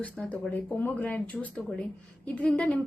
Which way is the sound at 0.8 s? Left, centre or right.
Left.